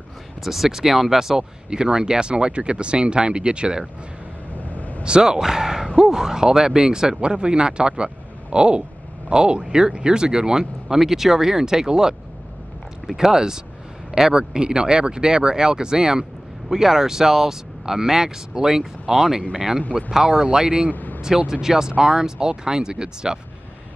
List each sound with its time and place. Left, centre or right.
0.4 s speech: centre
4.6 s vehicle: left
5.0 s speech: centre
20.9 s vehicle: left
21.2 s speech: centre